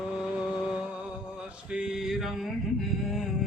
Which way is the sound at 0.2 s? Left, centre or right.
Centre.